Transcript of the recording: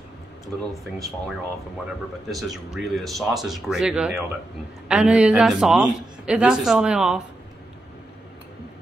Little things falling off and whatever, but this is really, the sauce is great. You Is it good? Nailed it. And is that soft? The Meat, Is that falling off?